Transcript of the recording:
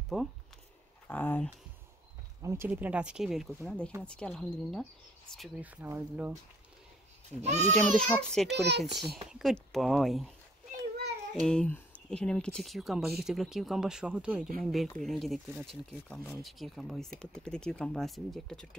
আর আমি chilli plant আজকেই বের করবো না। দেখেন আজকে আলহামদুলিল্লাহ স্ট্রবেরি ফ্লাওয়ারগুলো আমি এটার মধ্যে সব সেট করে ফেলছি। Good boy. এই এখানে আমি কিছু কিউকাম্বার, এগুলো কিউকাম্বার সহ তো এই জন্য আমি বের করি নি। এই যে দেখতে পাচ্ছেন কিউকাম্বার হয়েছে, কিউকাম্বার হয়েছে, প্রত্যেকটাতে কিউকাম্বার আছে। ওই যে একটা ছোট্ট।